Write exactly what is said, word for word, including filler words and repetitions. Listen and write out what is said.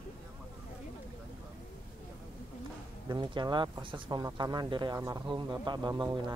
Demikianlah proses pemakaman dari almarhum Bapak Bambang Winarko.